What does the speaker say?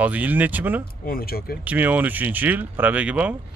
Hozir yil nechi buni? 13, aka. 2013-yil, пробег i bormi?